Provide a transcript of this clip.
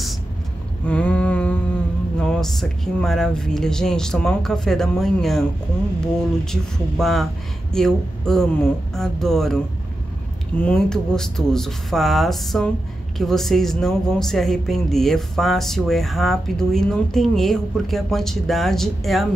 Nossa, que maravilha. Gente, tomar um café da manhã com um bolo de fubá, eu amo, adoro. Muito gostoso. Façam que vocês não vão se arrepender. É fácil, é rápido e não tem erro, porque a quantidade é a